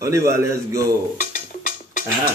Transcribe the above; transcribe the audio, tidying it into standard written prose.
On y va, let's go.